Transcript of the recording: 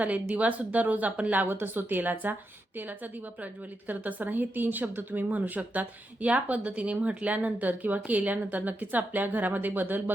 दिवासुद्धा रोज आपण लावत असतो तेलाचा दिवा प्रज्वलित करत असताना हे तीन शब्द तुम्ही म्हणू शकतात. या पद्धतीने म्हटल्यानंतर किंवा केल्यानंतर नक्कीच आपल्या घरामध्ये बदल.